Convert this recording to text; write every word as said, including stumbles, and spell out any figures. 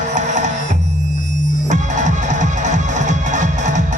(no speech)